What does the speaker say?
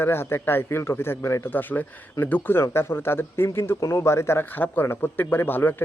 হাতে একটা IPL trophy থাকবে না, এটা তো আসলে মানে দুঃখজনক। তারপরে তাদের টিম কিন্তু কোনোবারই তারা খারাপ করে না, প্রত্যেকবারই ভালো একটা।